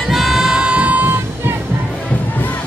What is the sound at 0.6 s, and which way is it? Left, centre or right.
Music, right.